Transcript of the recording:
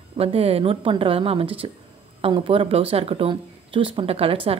வந்து நோட் பண்ணுற விதமாக அமைஞ்சிச்சு. அவங்க போகிற ப்ளவுஸாக இருக்கட்டும், சூஸ் பண்ணுற கலர்ஸாக.